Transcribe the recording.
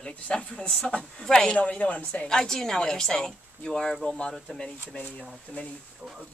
To Sanford and Son. Right. You know what I'm saying. I do know what you're saying. So you are a role model to many.